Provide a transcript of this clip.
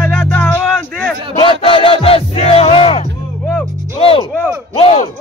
Batalha da onde? Batalha da Serra! Uou, uou, uou.